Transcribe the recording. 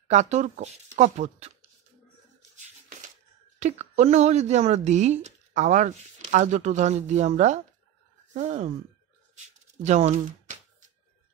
কাতর কপোত। ঠিক অন্যভাবে যদি আমরা দিই, আবার আর দুটো উদাহরণ যদি আমরা, যেমন।